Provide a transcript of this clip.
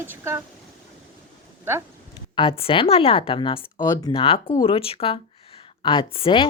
Да? А це, малята, в нас одна курочка. А це